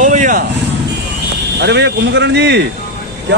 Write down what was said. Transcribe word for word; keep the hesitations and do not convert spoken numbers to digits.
ओ भैया, अरे भैया कुंभकर्ण जी। क्या?